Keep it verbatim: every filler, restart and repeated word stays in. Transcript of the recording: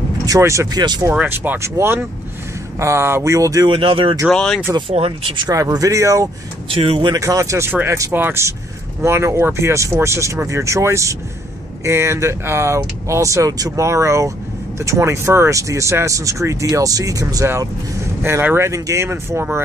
Choice of P S four or Xbox One. Uh, we will do another drawing for the four hundred subscriber video to win a contest for Xbox One or P S four system of your choice. And, uh, also tomorrow, the twenty-first, the Assassin's Creed D L C comes out. And I read in Game Informer